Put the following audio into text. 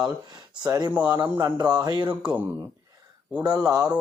செரிமானம் நன்றாக இருக்கும். உடல்.